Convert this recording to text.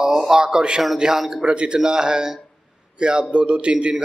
आकर्षण ध्यान के प्रति इतना है कि आप 2-2 3-3।